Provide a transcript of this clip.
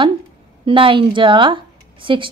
9 जा 16।